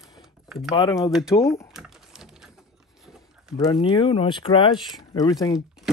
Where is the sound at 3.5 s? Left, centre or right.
Centre.